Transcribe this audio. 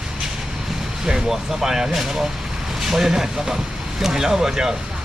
这个无300尔，这300，我这300，这现老无食。